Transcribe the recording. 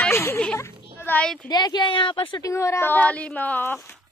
देखिए यहाँ पर शूटिंग हो रहा था।